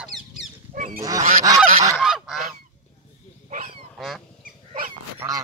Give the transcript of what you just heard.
الحمد لله.